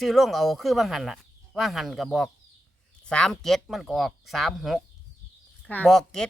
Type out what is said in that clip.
ซื้อลงเอาคือว่างหันล่ะว่างหันก็บอก37มันก็ออก36 ค่ะ บอก7